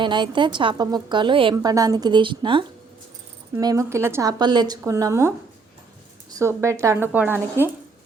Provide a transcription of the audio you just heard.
నేనైతే చేప ముక్కలు ఏంపడానికి తీసిన. మేము కిలో చేపలు తెచ్చుకున్నాము సూప్ పెట్టి వండుకోవడానికి.